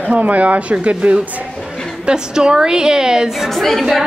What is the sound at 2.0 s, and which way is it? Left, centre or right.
A woman's voice, centre.